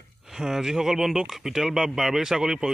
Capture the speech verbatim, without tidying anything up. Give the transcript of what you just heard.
যিসকল বন্ধুক বিটেল বা বাৰ্বেৰী ছাগলীৰ।